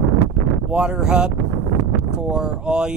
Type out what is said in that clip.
Water hub for all